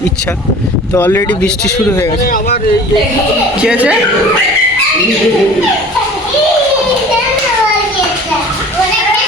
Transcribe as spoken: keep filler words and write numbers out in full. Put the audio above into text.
ইচ্ছা। তো অলরেডি বৃষ্টি শুরু হয়ে গেছে। কি আছে?